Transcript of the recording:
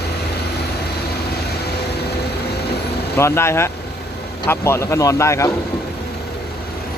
นอนได้ฮะ พับเบาะแล้วก็นอนได้ครับ